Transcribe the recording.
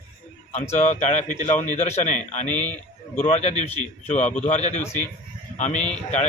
आमचं काळ्या फिती लावून निदर्शन आहे आणि गुरुवारच्या दिवशी, बुधवारच्या दिवशी आम्ही काळ्या.